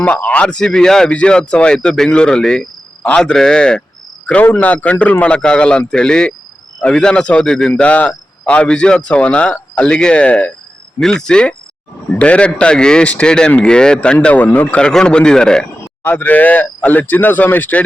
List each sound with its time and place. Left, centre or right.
0.0 s speech: centre
14.8 s speech: centre
16.0 s speech: left